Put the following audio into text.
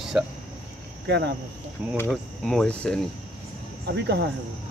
क्या नाम है उसका? मोहित सैनी। अभी कहाँ है वो?